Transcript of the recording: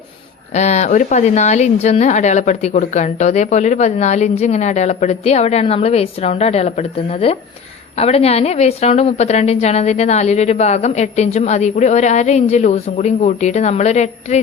ഒരു 14 ഇഞ്ചൊന്ന് അടയാളപ്പെടുത്തി കൊടുക്കുകയാണ് കേട്ടോ. അതേപോലെ ഒരു 14 ഇഞ്ച് ഇങ്ങനെ അടയാളപ്പെടുത്തി അവിടെയാണ് നമ്മൾ വേസ്റ്റ് റൗണ്ട് അടയാളപ്പെടുത്തുന്നത്. അവിടെ ഞാൻ വേസ്റ്റ് റൗണ്ട് 32 ഇഞ്ചാണ്. അതിന്റെ നാലിലൊരു ഭാഗം 8 ഇഞ്ചും അതിൽ കൂടി ഒരു അര ഇഞ്ച് ലൂസും കൂടിയും കൂട്ടിയിട്ട് നമ്മളൊരു 8.5.